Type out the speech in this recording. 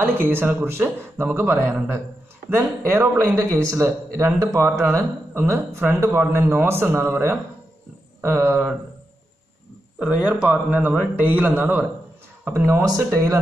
കേസിനെ കുറിച്ച് നമുക്ക് പറയാനുണ്ട്. Then എയറോപ്ലെയിന്റെ കേസിൽ രണ്ട് പാർട്ടാണ്. ഒന്ന് ഫ്രണ്ട് പാർട്ടിനെ നോസ് എന്നാണ് പറയുക, റിയർ പാർട്ടിനെ നമ്മൾ ടെയിൽ എന്നാണ് പറയുക. അപ്പം നോസ്, ടെയിൽ.